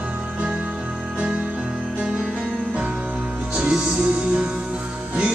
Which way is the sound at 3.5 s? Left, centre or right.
Centre.